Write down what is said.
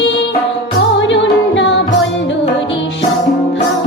Aranya Vallari Shobha.